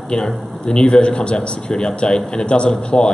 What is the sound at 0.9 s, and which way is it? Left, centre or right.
Speech, left.